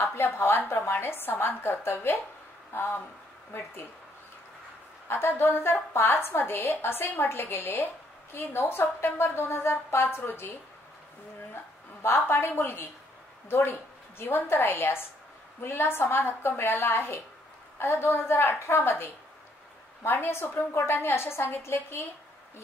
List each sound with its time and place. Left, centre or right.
0.0 s a woman's voice: left
5.0 s a woman's voice: left
11.5 s a woman's voice: left